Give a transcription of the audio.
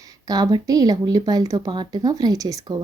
కాబట్టి ఇలా ఉల్లిపాయలతో పాటుగా ఫ్రై చేసుకోవాలి.